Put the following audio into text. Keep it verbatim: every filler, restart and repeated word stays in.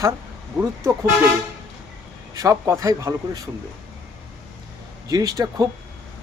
গুরুত্ব খুব দেবে, সব কথাই ভালো করে শুনবে। জিনিসটা খুব।